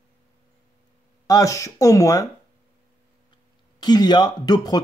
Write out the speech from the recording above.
HO- qu'il y a deux protons.